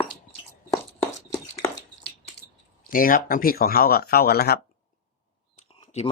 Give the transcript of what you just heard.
นี่ครับ น้ำพริกของเฮาก็เข้ากั๋นแล้วครับ จิ้ม